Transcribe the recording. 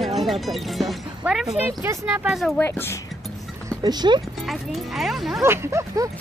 I don't think so. What if she's dressing up as a witch? Is she? I think. I don't know.